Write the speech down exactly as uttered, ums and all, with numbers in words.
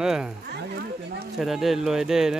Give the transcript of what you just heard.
Chơi đã đây lùi đây.